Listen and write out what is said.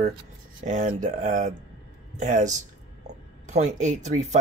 And has 0.835